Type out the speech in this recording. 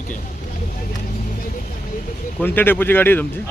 कोणत्या डेपोची गाडी आहे तुमची?